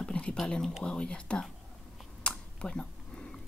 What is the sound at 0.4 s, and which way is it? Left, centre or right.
Speech, centre.